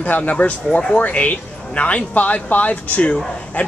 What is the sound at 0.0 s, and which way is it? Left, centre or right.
Speech, left.